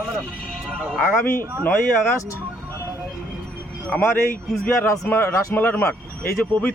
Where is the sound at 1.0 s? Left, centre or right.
Left.